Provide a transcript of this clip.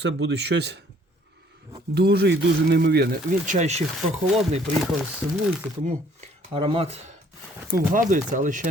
Це буде щось дуже і дуже неймовірне. Він чай ще прохолодний, приїхав з вулиці, тому аромат, ну, вгадується, але ще.